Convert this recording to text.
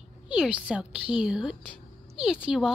You're so cute. Yes, you are.